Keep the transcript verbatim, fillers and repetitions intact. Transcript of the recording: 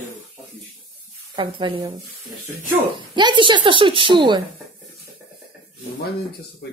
Отлично. Как два левых? Я шучу. Я тебе сейчас пошучу. Нормальные у тебя сапоги.